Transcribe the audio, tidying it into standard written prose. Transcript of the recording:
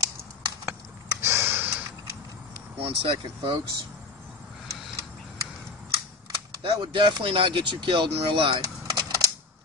One second, folks. That would definitely not get you killed in real life.